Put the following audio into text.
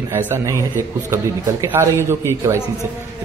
ऐसा नहीं है। एक खुशखबरी निकल के आ रही है जो कि KYC से।